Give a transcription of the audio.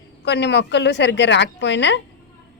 కొన్ని మొక్కలు సరిగ్గా రాకపోయినా.